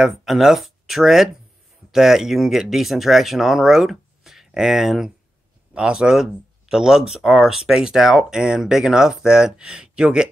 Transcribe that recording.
Have enough tread that you can get decent traction on road, and also the lugs are spaced out and big enough that you'll get